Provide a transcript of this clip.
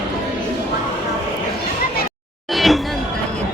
ಎಣ್ಣಂತ.